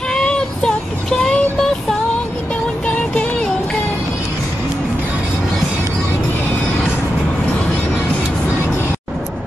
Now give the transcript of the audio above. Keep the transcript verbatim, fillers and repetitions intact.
Hands up and play my song, you know I'm gonna be okay.